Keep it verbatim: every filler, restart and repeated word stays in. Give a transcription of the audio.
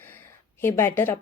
हे बॅटर.